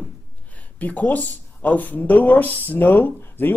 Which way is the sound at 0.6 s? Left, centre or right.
Left.